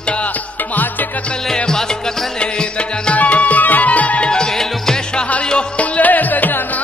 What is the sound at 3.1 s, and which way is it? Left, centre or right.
Music, left.